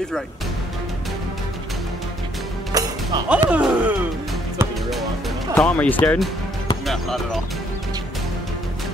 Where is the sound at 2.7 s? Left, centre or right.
Centre.